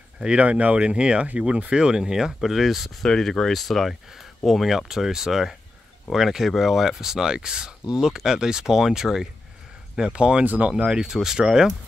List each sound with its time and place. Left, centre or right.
0.2 s speech: right; by 2.9 s centre
3.0 s speech: centre
10.1 s speech: right
10.4 s speech: right
10.7 s speech: centre